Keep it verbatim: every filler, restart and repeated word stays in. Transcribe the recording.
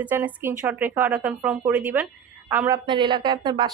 চান, স্ক্রিনশট রেখে order confirm করে দিবেন। আমরা আপনার এলাকায় আপনার বাসা।